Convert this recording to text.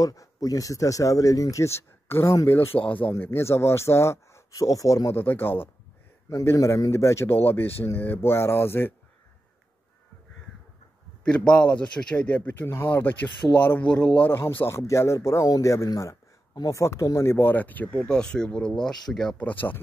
Bugün siz təsəvvür edin ki, heç qram belə su azalmayıb. Necə varsa su o formada da qalıb. Mən bilmirəm, indi bəlkə də ola bilsin bu ərazi bir balaca çökək deyə bütün hardakı suları vururlar, hamısı axıb gəlir bura, onu deyə bilmərəm. Amma fakt ondan ibarətdir ki, burada suyu vururlar, su gəlib bura çatmır.